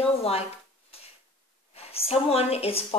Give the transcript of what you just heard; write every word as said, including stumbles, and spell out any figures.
Like someone is